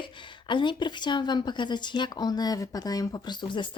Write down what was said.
Ale najpierw chciałam Wam pokazać, jak one wypadają po prostu w zestawie.